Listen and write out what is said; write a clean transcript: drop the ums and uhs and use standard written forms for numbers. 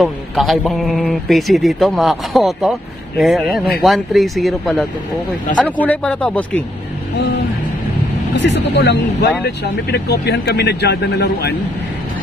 Kakaibang PC dito, mga koto. Eh, ayan, 130 pala to. Okay. Anong kulay pala to, Boss King? Kasi sa totoo lang, violet siya. May pinagkopyahan kami na Jada na laruan.